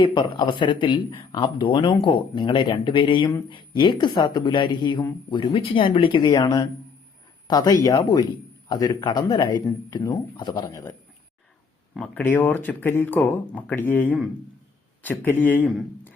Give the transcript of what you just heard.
പർ അവസരത്തിൽ ആപ് ദോനോങ്കോ നിങ്ങളെ രണ്ടുപേരെയും ഏക്ക് സാത്ത് ബുലാരിഹീഹും ഒരുമിച്ച് ഞാൻ വിളിക്കുകയാണ്. തതയ്യാ ബോലി, അതൊരു കടന്നലായിരുന്നു അത് പറഞ്ഞത്. മക്കടിയോർ ചിപ്കലിക്കോ മക്കടിയെയും ചിപ്കലിയെയും.